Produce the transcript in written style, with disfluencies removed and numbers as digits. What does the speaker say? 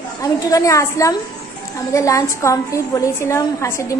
আমি একটুখানি আসলাম, আমাদের লাঞ্চ কমপ্লিট। বলেছিলাম হাঁসের ডিম।